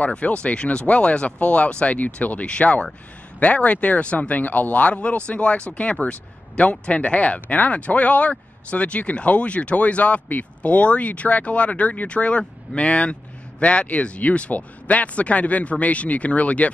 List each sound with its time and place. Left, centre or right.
0.1 s speech: left